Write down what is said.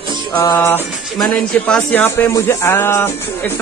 मैंने इनके पास यहाँ पे मुझे एक।